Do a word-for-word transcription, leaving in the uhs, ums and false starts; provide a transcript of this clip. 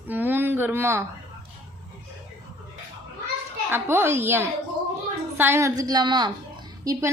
மூணு வருமா? அப்போது எம் சாயம் எடுத்துக்கலாமா? இப்போ.